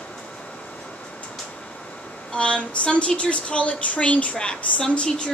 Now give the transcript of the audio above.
Some teachers call it train tracks. Some teachers